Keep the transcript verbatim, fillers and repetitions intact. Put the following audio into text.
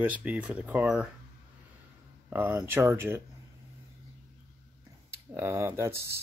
S B for the car uh, and charge it. Uh, that's